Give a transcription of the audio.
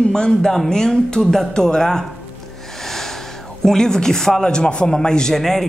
Mandamento da Torá. Um livro que fala de uma forma mais genérica.